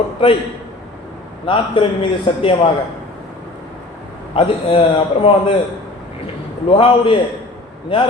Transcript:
ஒற்றை நாட்களின் மீது சத்தியமாக. அது அப்புறமா வந்து லுஹாவுடைய நேரம்.